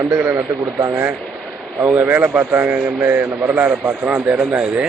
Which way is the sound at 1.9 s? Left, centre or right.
Right.